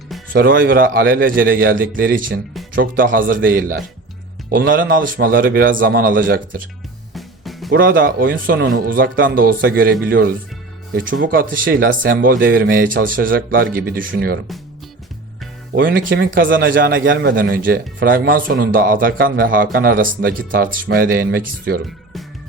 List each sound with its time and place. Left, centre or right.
0.3 s speech: right
7.1 s music: centre
7.7 s speech: right
15.7 s speech: right